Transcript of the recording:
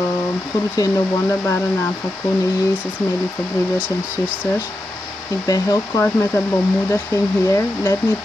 Groet u in de wonderbare naam van Koning Jezus, mijn lieve broeders en zusters. Ik ben heel kort met een bemoediging hier. Let niet.